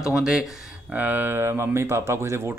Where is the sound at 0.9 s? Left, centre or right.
Right.